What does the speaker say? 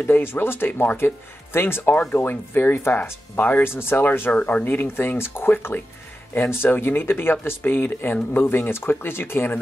Today's real estate market, things are going very fast. Buyers and sellers are needing things quickly. And so you need to be up to speed and moving as quickly as you can. And